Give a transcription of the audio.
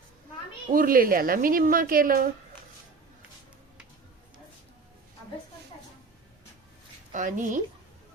उरलेल्याला मी निम्म केलं. आणि.